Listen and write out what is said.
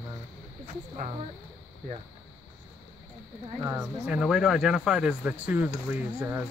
Is this mugwort? Yeah. And the way to identify it is the toothed leaves. It has